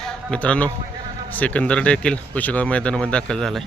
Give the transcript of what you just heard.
मित्रांनो, सिकंदर देखील पुसेगाव मैदानामध्ये दाखल झाला आहे.